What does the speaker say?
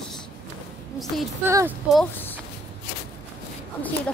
I'm seeing the first bus. I'm seeing the